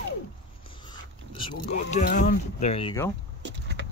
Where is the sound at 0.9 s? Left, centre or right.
Centre.